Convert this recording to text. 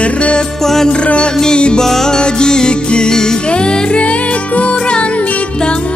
Kere panra' nibajiki. Kere kurang